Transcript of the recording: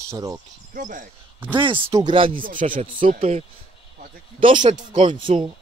Szeroki. Gdy 100 granic przeszedł supy, doszedł w końcu.